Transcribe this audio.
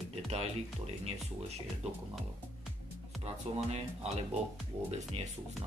Detaily, ktoré nie sú ešte dokonalo spracované alebo vôbec nie sú.